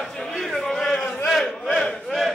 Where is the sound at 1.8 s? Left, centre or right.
Centre.